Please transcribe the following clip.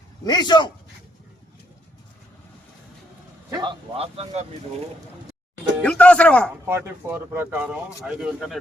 నీచం. వాస్తవంగా మీరు ఇంత అవసరమా? 144 ప్రకారం 5 కన్నా.